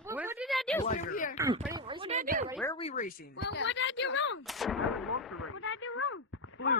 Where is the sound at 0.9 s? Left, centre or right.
Left.